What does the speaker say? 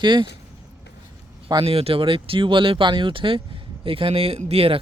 পানি ওঠে, আবার এই টিউবওয়েলে পানি উঠে এখানে দিয়ে রাখে।